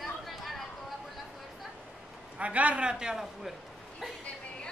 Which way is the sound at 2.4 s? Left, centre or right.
Right.